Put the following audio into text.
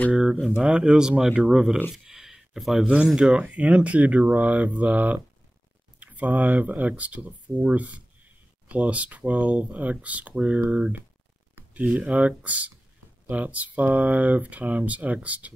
And that is my derivative. If I then go antiderive that, 5x to the fourth plus 12x squared dx, that's 5 times x to